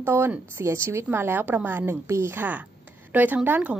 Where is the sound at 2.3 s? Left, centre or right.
Right.